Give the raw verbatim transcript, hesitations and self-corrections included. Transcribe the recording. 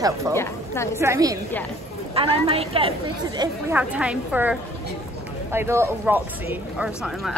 Helpful. Yeah, that is. Do you know what I mean? Yeah. And I might get fitted if we have time for like the little Roxy or something like that.